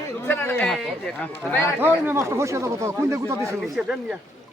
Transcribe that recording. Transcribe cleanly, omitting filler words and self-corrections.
মাছটা বসে যাবো তো কোন দিকে গুতা দিছে?